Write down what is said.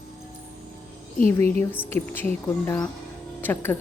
ఈ video skip చేయకుండా చక్కగా.